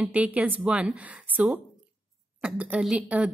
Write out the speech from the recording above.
Take as 1. So